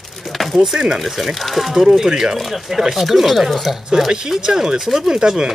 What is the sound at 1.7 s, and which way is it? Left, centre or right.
Speech, centre.